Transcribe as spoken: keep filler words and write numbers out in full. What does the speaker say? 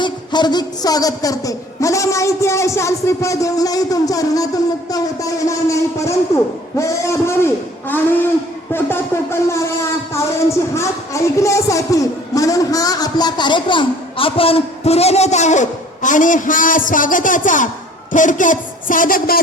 हार्दिक स्वागत करते. मला माहिती आहे, शाल श्रीफळ देऊनही तुमच्या ऋणातून मुक्त होता येणार नाही, परंतु वेळेअभावी आणि पोटात कोकलणाऱ्या कावळ्यांची हाक ऐकण्यासाठी म्हणून हा आपला कार्यक्रम आपण पुढे नेत आहोत आणि हा स्वागताचा थोडक्यात साधक.